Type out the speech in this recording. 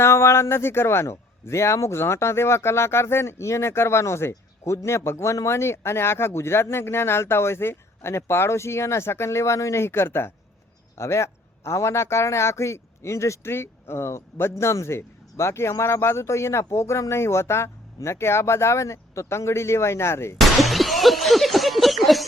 વાળા નથી કરવાનો, જે અમુક ઝાંટા જેવા કલાકાર છે ને એને કરવાનો છે. ખુદને ભગવાન માની અને આખા ગુજરાતને જ્ઞાન આલતા હોય છે અને પાડોશી એના શકન લેવાનું નહીં કરતા. હવે આવાના કારણે આખી ઇન્ડસ્ટ્રી બદનામ છે. બાકી અમારા બાજુ તો એના પ્રોગ્રામ નહીં હોતા, નકે આ બાદ આવે ને તો તંગડી લેવાય ના રે.